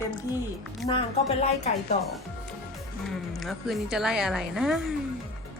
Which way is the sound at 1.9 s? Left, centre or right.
Centre.